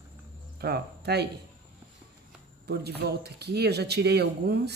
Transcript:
Ó, tá aí. Por de volta aqui, eu já tirei alguns.